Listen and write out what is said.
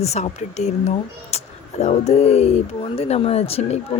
சாப்பிட்டுட்டே இருந்தோம். அதாவது இப்போ வந்து நம்ம சென்னை போனால்.